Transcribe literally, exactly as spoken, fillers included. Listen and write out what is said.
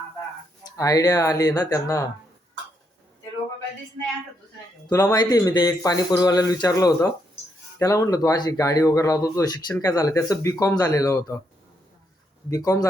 आता. आयडिया आली ना त्यांना. ते लोक कधीच नाही असं दुसऱ्यांच्या. तुला माहिती आहे, मी ते एक पाणीपुरीवाल्याला विचारलं होतं. त्याला म्हटलं, तू अशी गाडी वगैरे लावतो, तुझं शिक्षण काय झालं? त्याचं बी कॉम झालेलं होतं. बी कॉम.